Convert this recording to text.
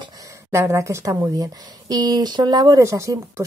La verdad que está muy bien. Y son labores así, pues.